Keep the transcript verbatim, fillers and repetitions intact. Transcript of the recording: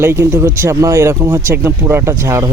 কিন্তু হচ্ছে আপনার এরকম হচ্ছে একদম পুরাটা ঝাড়।